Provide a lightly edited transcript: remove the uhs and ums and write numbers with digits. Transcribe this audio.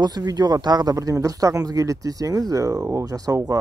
Осы видеоға тағы да бірдеме дұрыстағымыз келеді десеңіз, ол жасауға.